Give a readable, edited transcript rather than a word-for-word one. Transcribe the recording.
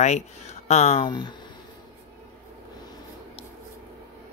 Right?